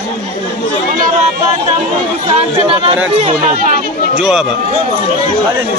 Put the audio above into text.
Njoo hapa.